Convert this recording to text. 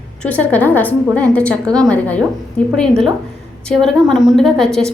చూసారు కదా, రసం కూడా ఎంత చక్కగా మరిగాయో. ఇప్పుడు ఇందులో చివరిగా మనం ముందుగా కట్ చేసి